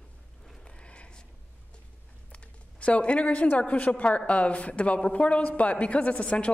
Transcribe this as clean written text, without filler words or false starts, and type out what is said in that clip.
So integrations are a crucial part of developer portals, but because it's a